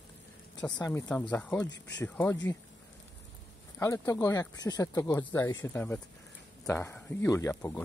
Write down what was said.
Czasami tam zachodzi, przychodzi, ale to go jak przyszedł, to go zdaje się nawet ta Julia.